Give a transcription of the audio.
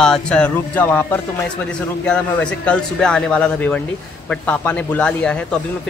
अच्छा रुक जा वहाँ पर, तो मैं इस वजह से रुक गया था। मैं वैसे कल सुबह आने वाला था भिवंडी, बट पापा ने बुला लिया है, तो अभी मैं।